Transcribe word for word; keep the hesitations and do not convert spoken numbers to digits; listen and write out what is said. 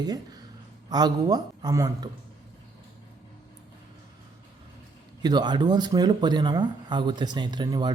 ಆಗುವ ಅಮೌಂಟು. ಇದು ಅಡ್ವಾನ್ಸ್ ಮೇಲೂ ಪರಿಣಾಮ ಆಗುತ್ತೆ ಸ್ನೇಹಿತರೆ. ನೀವು.